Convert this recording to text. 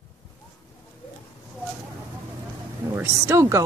We're still going.